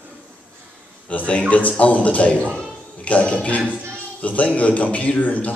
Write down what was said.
The thing that's on the table. The thing the computer and